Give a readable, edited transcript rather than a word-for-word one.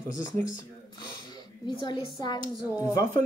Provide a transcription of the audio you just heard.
Das ist nichts. Wie soll ich sagen, so. Waffeln.